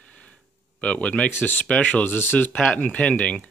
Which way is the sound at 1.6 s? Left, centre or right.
Left.